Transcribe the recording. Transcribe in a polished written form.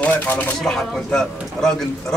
واقف على مسرحك وانت راجل.